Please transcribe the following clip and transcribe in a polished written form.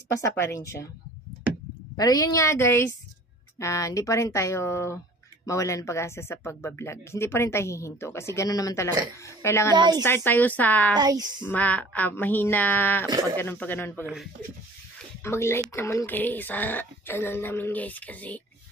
Pasa pa rin siya. Pero yun nga guys, hindi pa rin tayo mawalan pag-asa sa pagbablog. Hindi pa rin tayo hihinto kasi gano'n naman talaga. Kailangan mag-start tayo sa Guys, mahina, pag ganun, pag ganun, pag ganun. Mag-like naman kayo sa channel namin guys kasi.